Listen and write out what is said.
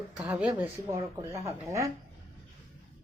করতে হবে, বেশি বড় করলে হবে না।